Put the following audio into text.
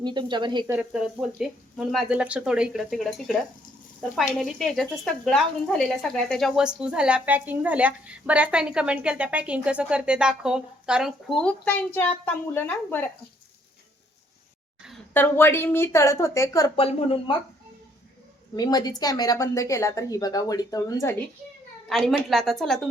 मी तुमच्यावर हे करत करत बोलते म्हणून माझं लक्ष थोडं इकडं तिकडं तिकडं. तर फायनली तेजाचं सगळं आवरून झालेल्या, सगळ्या त्याच्या वस्तू झाल्या, पॅकिंग झाल्या. बऱ्याच त्यांनी कमेंट केल्या, त्या पॅकिंग कसं करते दाखव, कारण खूप त्यांच्या आता मुलं ना बऱ्या. तर वडी मी तळत होते करपल म्हणून मग मी मधीच कॅमेरा बंद केला. तर ही बघा वडी तळून झाली आणि म्हटलं आता चला.